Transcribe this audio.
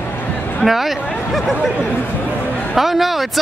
No. Oh no, it's